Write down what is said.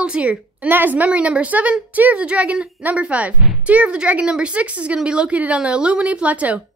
Tear. And that is memory number 7, Tear of the Dragon number 5. Tear of the Dragon number 6 is going to be located on the Illumini Plateau.